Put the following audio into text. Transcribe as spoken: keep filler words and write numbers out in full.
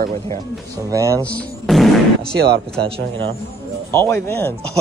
With here. Some Vans. I see a lot of potential, you know. All white Vans.